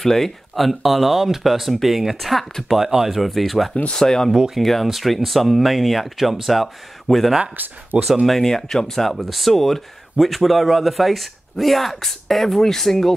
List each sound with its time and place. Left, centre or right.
0.0 s speech: centre
3.9 s speech: centre
4.6 s speech: centre
7.5 s speech: right
8.0 s speech: centre
8.4 s speech: centre